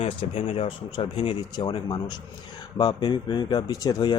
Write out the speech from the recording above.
এসছে, ভেঙে যাওয়া সংসার ভেঙে দিচ্ছে অনেক মানুষ, বা প্রেমিক প্রেমিকা বিচ্ছেদ হয়ে।